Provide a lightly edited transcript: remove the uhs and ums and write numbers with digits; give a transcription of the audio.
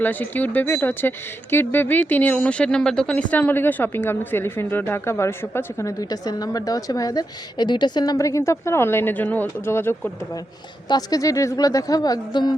আসি cute baby. এটা হচ্ছে কিউট বেবি 3-এর 59 নম্বর দোকান, Eastern Mallika shopping complex, Elephant Road, Dhaka 1205। এখানে দুইটা সেল নাম্বার দেওয়া আছে ভাইয়াদের। এই দুইটা সেল নাম্বারে কিন্তু আপনারা অনলাইনের জন্য যোগাযোগ করতে পারেন। তো আজকে যে ড্রেসগুলো দেখাবো একদম